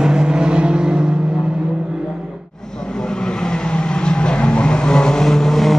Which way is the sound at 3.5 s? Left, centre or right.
Left.